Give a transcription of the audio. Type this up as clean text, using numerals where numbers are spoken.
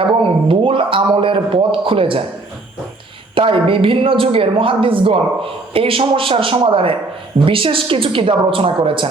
এবং ভুল আমলের পথ খুলে যায়। তাই বিভিন্ন যুগের মুহাদ্দিসগণ এই সমস্যার সমাধানে বিশেষ কিছু কিতাব রচনা করেছেন।